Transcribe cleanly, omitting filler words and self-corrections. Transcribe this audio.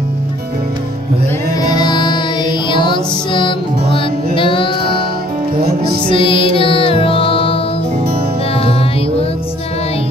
When I awesome wonder consider all thy works, thy